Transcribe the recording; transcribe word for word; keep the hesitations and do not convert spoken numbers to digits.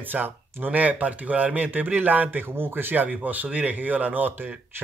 Non è particolarmente brillante, comunque sia vi posso dire che io la notte